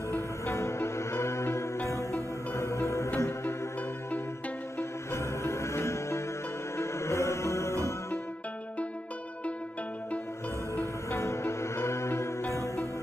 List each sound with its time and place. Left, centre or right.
0.1 s music: left
3.2 s music: left
4.7 s music: left
10.8 s music: left